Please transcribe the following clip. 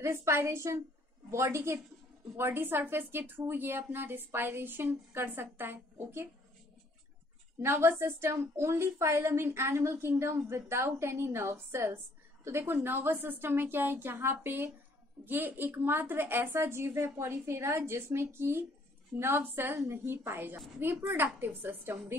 Respiration, body surface के through ये अपना रिस्पायरेशन कर सकता है। Okay, nervous system, only phylum in animal kingdom without any nerve cells. तो देखो नर्वस सिस्टम में क्या है, यहाँ पे ये एकमात्र ऐसा जीव है पॉरीफेरा जिसमें कि नर्व सेल नहीं पाए जाते। Reproductive system.